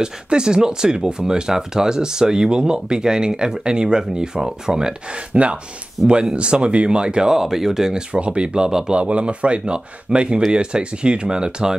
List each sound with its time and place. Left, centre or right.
0.0 s speech: centre
6.0 s speech: centre
6.3 s speech: right
8.1 s speech: right
8.6 s speech: centre
8.9 s speech: right